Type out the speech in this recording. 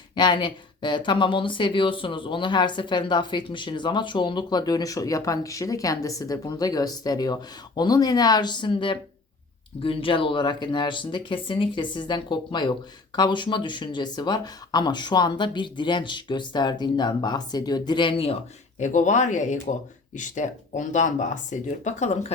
Yani tamam onu seviyorsunuz, onu her seferinde affetmişsiniz ama çoğunlukla dönüş yapan kişi de kendisidir. Bunu da gösteriyor. Onun enerjisinde, güncel olarak enerjisinde kesinlikle sizden kopma yok. Kavuşma düşüncesi var ama şu anda bir direnç gösterdiğinden bahsediyor. Direniyor. Ego var ya, ego. İşte ondan bahsediyor. Bakalım.